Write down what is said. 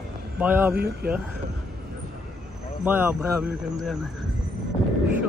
Bayağı büyük ya. Bayağı bayağı büyük hem de yani. Şu